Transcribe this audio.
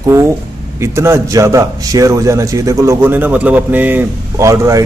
को इतना ज़्यादा शेयर हो जाना चाहिए। देखो लोगों ने ना मतलब अपने ऑर्डर।